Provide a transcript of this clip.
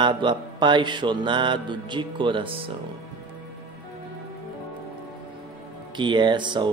Apaixonado de coração. Que essa